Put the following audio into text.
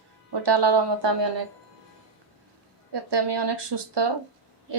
ওটা আল্লাহর রহমতে আমি অনেক, এতে আমি অনেক সুস্থ।